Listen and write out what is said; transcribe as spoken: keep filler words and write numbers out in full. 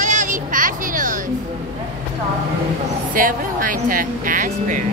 What are these passengers? Silver Line to Asbury.